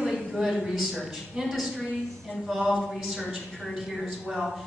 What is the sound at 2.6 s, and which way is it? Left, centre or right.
Speech, centre.